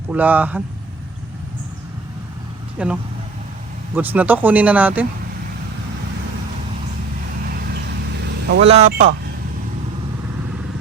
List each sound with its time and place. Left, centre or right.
0.1 s speech: centre
2.7 s speech: centre
7.4 s vehicle: right
8.2 s speech: right